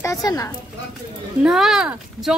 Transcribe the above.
আছে না? না।